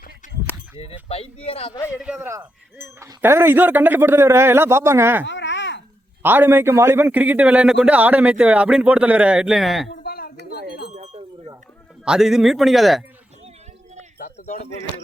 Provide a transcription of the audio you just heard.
தலைவரே, இது ஒரு கண்டக்ட் போட்டு தலைவரே, எல்லாம் பார்ப்பாங்க. ஆடு மேய்க்கும் வாலிபன் கிரிக்கெட் விளையாண்டு கொண்டு ஆடு மேய்த்து அப்படின்னு போட்டு தலைவரே ஹெட்லைனு. அது இது மியூட் பண்ணிக்காத.